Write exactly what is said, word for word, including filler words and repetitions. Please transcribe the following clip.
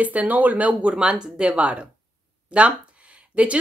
Este noul meu gurmand de vară. Da? Deci.